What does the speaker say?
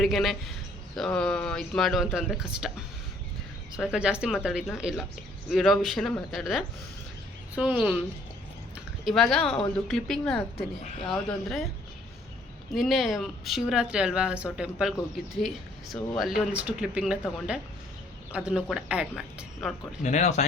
ಅವರಿಗೇನೆ ಇದು ಮಾಡು ಅಂತಂದರೆ ಕಷ್ಟ. ಸೊ ಯಾಕೆ ಜಾಸ್ತಿ ಮಾತಾಡಿದ್ನ? ಇಲ್ಲ, ಇರೋ ವಿಷಯನ ಮಾತಾಡಿದೆ. ಸೊ ಇವಾಗ ಒಂದು ಕ್ಲಿಪ್ಪಿಂಗ್ನ ಹಾಕ್ತೀನಿ. ಯಾವುದು ಅಂದರೆ, ನಿನ್ನೆ ಶಿವರಾತ್ರಿ ಅಲ್ವಾ, ಸೊ ಟೆಂಪಲ್ಗೆ ಹೋಗಿದ್ವಿ. ಸೊ ಅಲ್ಲಿ ಒಂದಿಷ್ಟು ಕ್ಲಿಪ್ಪಿಂಗ್ನ ತೊಗೊಂಡೆ, ಅದನ್ನು ಕೂಡ ಆ್ಯಡ್ ಮಾಡ್ತೀನಿ, ನೋಡ್ಕೊಳ್ಳಿ. ನಿನ್ನೆ ನಾವು.